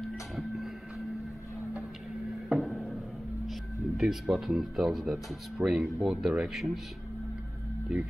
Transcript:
This button tells that it's spraying both directions. You